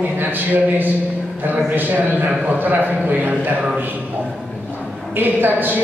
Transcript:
En acciones de represión al narcotráfico y al terrorismo. Esta acción.